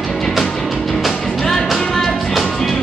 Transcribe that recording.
There's nothing left to do.